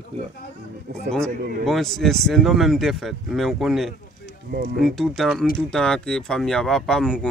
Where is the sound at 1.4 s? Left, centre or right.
Right.